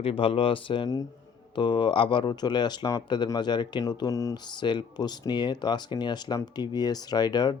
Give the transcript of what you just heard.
করি ভালো আছেন। তো আবারও চলে আসলাম আপনাদের মাঝে আরেকটি নতুন সেল পোস্ট নিয়ে। তো আজকে নিয়ে আসলাম টিভিএস রাইডার।